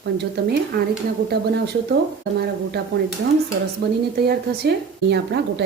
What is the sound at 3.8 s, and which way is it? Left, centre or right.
Speech, right.